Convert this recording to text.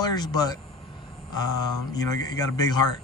but you know, you got a big heart.